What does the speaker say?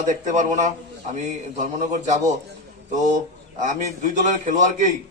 দেখতে পারবো না, আমি ধর্মনগর যাব। তো আমি দুই দলের খেলোয়াড়কেই।